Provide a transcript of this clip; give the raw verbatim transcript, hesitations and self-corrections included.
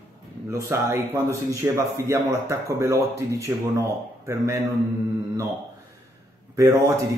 Lo sai, quando si diceva affidiamo l'attacco a Belotti dicevo no, per me non no. Però ti dico